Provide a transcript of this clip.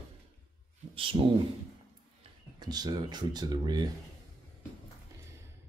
Small conservatory to the rear.